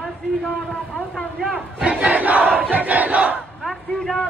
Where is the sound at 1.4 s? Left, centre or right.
Centre.